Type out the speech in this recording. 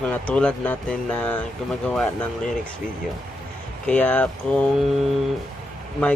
Mga tulad natin na gumagawa ng lyrics video. Kaya kung may